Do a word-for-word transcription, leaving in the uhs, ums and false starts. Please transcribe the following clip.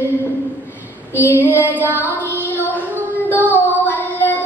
ഇല്ല ജാതിയിലൊന്നുണ്ടോ വല്ലതും.